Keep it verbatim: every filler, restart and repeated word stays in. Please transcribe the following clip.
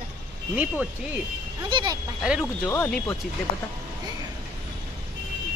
नहीं पहुंची। मुझे देख। अरे रुक जाओ, नहीं पहुंची, देख बता।